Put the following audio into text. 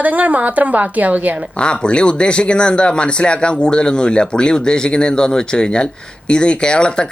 മാത്രം ബാക്കിയാവുകയാണ്. പുള്ളി ഉദ്ദേശിക്കുന്നത് എന്താ മനസ്സിലാക്കാൻ കൂടുതലൊന്നുമില്ല. പുള്ളി ഉദ്ദേശിക്കുന്നത് എന്താണെന്ന് വെച്ച് കഴിഞ്ഞാൽ ഇത് ഈ കേരളത്തെ.